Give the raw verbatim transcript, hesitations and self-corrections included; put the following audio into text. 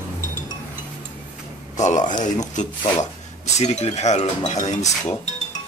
طلع، هاي نقطة طلع، بصير يقلب حاله لما حدا يمسكه.